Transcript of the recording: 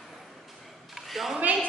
Don't remain.